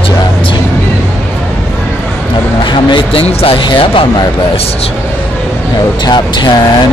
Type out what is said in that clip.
Yet. I don't know how many things I have on my list. You know, top 10.